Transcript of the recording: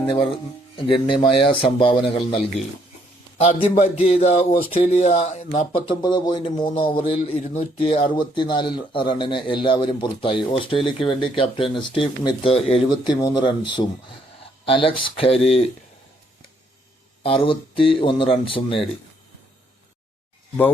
എന്നിവർ ഗണ്യമായ സംഭാവനകൾ നൽകി. ആദ്യം ബാറ്റ് ചെയ്ത ഓസ്ട്രേലിയ 49.3 ഓവറിൽ 264 റണ്ണിന് എല്ലാവരും പുറത്തായി. ഓസ്ട്രേലിയയ്ക്ക് വേണ്ടി ക്യാപ്റ്റൻ സ്റ്റീവ് സ്മിത്ത് 73 റൺസും അലക്സ് കാരി 61 റൺസും നേടി.